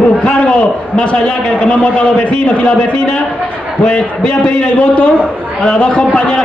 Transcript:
Ningún cargo más allá que el que me han votado los vecinos y las vecinas, pues voy a pedir el voto a las dos compañeras.